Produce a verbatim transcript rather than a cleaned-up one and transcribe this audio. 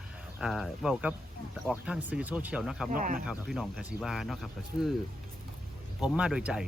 อ่าเว้ากับออกทางสื่อโซเชียลเนาะครับเนาะนะครับพี่น้องกสิว่าเนาะครับก็คือ ผมมาโดยใจ